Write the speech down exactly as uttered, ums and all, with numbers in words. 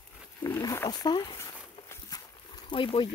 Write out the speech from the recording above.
Y vamos a pasar. Hoy voy yo.